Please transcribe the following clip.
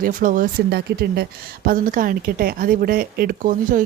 Flowers ഉണ്ടാക്കിയിട്ടുണ്ട്, അപ്പോൾ അതൊന്ന് കാണിക്കട്ടെ, അതിവിടെ എടുക്കുമോയെന്ന്.